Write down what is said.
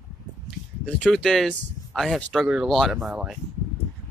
The truth is, I have struggled a lot in my life.